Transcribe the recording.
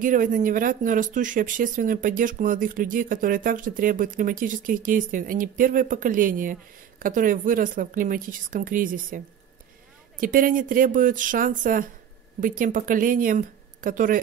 На невероятно растущую общественную поддержку молодых людей, которые также требуют климатических действий. Они первое поколение, которое выросло в климатическом кризисе. Теперь они требуют шанса быть тем поколением, которое